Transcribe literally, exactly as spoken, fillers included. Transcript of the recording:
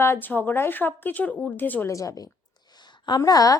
ঝগড়ায় সব কিছুর ঊর্ধ্বে চলে যাবে। আমরা।